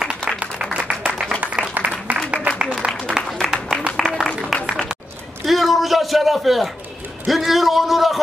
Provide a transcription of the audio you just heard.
Îro roja şerefê ye. Hûn îro onûra xwe.